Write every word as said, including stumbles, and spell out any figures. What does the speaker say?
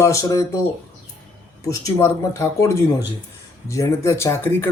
આશ્રય તો પુષ્ટિ માર્ગમાં ઠાકોરજીનો છે, જેણે ત્યાં ચાકરી.